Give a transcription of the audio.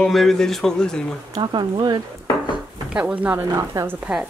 Well, maybe they just won't lose anymore. Knock on wood. That was not a knock, that was a pat.